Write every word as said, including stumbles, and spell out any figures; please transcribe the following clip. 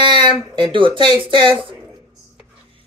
And do a taste test.